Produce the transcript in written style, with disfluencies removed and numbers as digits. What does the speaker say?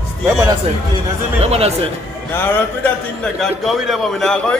What man I say? What man I say? Nah, work with that thing that God go with them, but we not go.